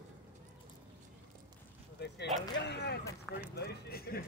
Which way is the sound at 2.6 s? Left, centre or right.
Left.